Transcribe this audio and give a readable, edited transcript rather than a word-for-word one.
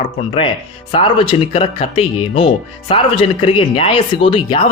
ಮಾಡಿಕೊಂಡ್ರೆ ಸಾರ್ವಜನಿಕರ ಕತೆ ಏನು? ಸಾರ್ವಜನಿಕರಿಗೆ ನ್ಯಾಯ ಸಿಗೋದು ಯಾವ